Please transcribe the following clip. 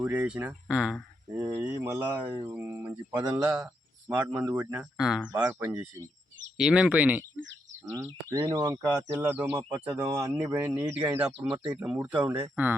Urea వేసిన. ఈ మళ్ళా మంచి పదంలా స్మార్ట్ మందు కొట్టిన, బాగా పనిచేసింది. ఏమేమి పోయినాయి? పేను వంక, తెల్ల దోమ, పచ్చ దోమ అన్ని పోయి నీట్గా అయింది. అప్పుడు మొత్తం ఇట్లా ముడతా ఉండే.